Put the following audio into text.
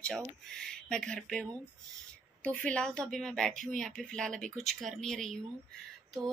जाओ, मैं घर पे हूँ। तो फ़िलहाल तो अभी मैं बैठी हूँ यहाँ पे, फ़िलहाल अभी कुछ कर नहीं रही हूँ। तो।